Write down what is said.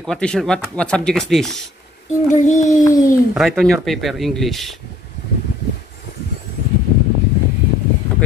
What subject is this? English. Write on your paper, English. Okay.